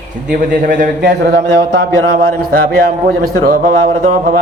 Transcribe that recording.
సిద్ధిబుద్ధి సమేత విఘ్నేశ్వర స్వామి దేవతాభ్యో నామాని స్థాపయాం పూజమిస్థిరో భవ వరదో భవ.